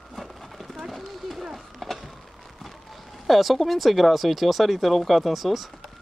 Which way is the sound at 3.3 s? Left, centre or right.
Centre.